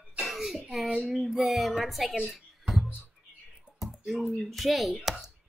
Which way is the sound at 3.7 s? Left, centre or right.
Centre.